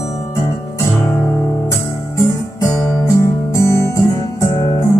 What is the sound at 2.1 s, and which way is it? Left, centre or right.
Music, left.